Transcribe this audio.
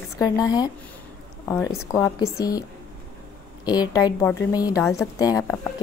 Mix करना है और इसको आप किसी air tight bottle में ही डाल सकते हैं। आपके।